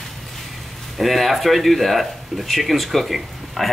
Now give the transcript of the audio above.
And then after I do that, the chicken's cooking.